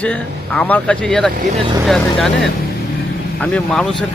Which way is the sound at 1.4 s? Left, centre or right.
Right.